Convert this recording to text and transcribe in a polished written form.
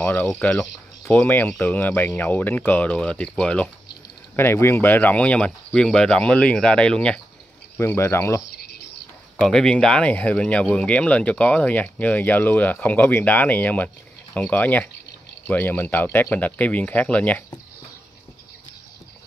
Rồi ok luôn. Phối mấy ông tượng bàn nhậu đánh cờ đồ là tuyệt vời luôn. Cái này viên bệ rộng luôn nha mình, viên bệ rộng nó liên ra đây luôn nha, viên bệ rộng luôn. Còn cái viên đá này thì bên nhà vườn ghém lên cho có thôi nha, như giao lưu là không có viên đá này nha mình, không có nha. Về nhà mình tạo tác mình đặt cái viên khác lên nha.